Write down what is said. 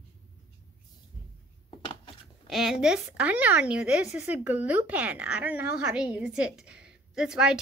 And this, I never knew this is a glue pen. I don't know how to use it. That's why I